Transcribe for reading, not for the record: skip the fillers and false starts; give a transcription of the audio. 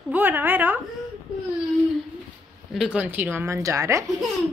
Buona, vero? Lui continua a mangiare.